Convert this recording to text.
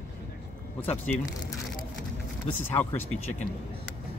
What's up, Steven? This is How Crispy Chicken.